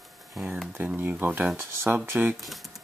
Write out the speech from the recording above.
And then you go down to subject.